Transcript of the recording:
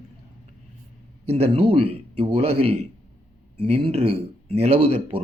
இந்த நூல் இவ்வுலகில் நின்று நிலவுதற்.